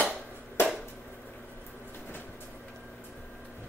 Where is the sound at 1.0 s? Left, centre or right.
Left.